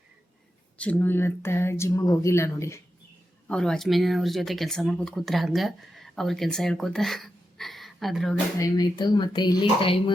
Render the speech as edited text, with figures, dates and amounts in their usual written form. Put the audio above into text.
ಚಿನ್ನು ಇವತ್ತು ಜಿಮ್ಮಿಗೆ ಹೋಗಿಲ್ಲ ನೋಡಿ. ಅವ್ರ ವಾಚ್ಮ್ಯಾನ್ ಅವ್ರ ಜೊತೆ ಕೆಲಸ ಮಾಡ್ಕೋತ ಕೂತ್ರೆ ಹಂಗೆ ಅವ್ರ ಕೆಲಸ ಹೇಳ್ಕೊತ ಅದ್ರೊಳಗೆ ಟೈಮ್ ಆಯಿತು. ಮತ್ತು ಇಲ್ಲಿ ಟೈಮ್.